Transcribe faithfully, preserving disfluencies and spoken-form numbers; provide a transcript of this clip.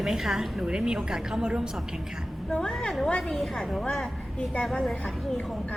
ไหมคะ หนูได้มีโอกาสเข้ามาร่วมสอบแข่งขัน หนูว่าหนูว่าดีค่ะหนูว่าดีใจมากเลยค่ะที่มีโครงการ